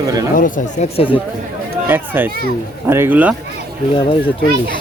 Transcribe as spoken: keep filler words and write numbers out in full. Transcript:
করে না? বড় সাইজ, এক সাইজ। এক সাইজ। আর এগুলো? এগুলো আবার চল্লিশ।